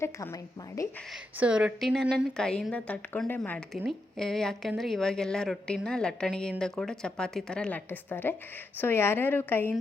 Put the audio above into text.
Comment ಮಾಡಿ. So ರೊಟ್ಟಿನ ನಾನು ಕೈಯಿಂದ ತಟ್ಕೊಂಡೇ ಮಾಡ್ತೀನಿ, ಯಾಕೆಂದರೆ ಇವಾಗೆಲ್ಲ ರೊಟ್ಟಿನ ಲಟ್ಟಣಿಗೆಯಿಂದ ಕೂಡ ಚಪಾತಿ ಥರ ಲಟ್ಟಿಸ್ತಾರೆ. ಸೊ ಯಾರ್ಯಾರು ಕೈಯಿಂದ.